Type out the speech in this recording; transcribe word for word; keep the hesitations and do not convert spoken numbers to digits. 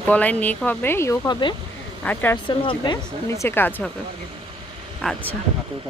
গলায় নেক হবে, ইয়োক হবে, আর টার্সেল হবে, নিচে কাজ হবে। আচ্ছা।